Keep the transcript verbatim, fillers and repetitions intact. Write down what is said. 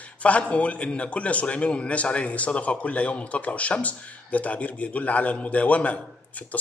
فهنقول إن كل سليمان من الناس عليه صدقة كل يوم تطلع الشمس، ده تعبير بيدل على المداومة في.